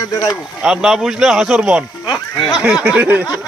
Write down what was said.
আর না বুঝলে হাঁসর মন।